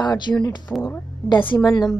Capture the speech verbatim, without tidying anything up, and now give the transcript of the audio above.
Start Unit four, Decimal Number.